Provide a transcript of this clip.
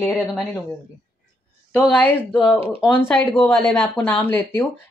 ले रहे हैं तो मैं नहीं लूंगी उनकी। तो guys on side गो वाले मैं आपको नाम लेती हूँ।